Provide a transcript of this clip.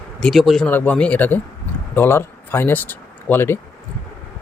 দ্বিতীয় পজিশনে রাখবো আমি এটাকে, dollar finest quality.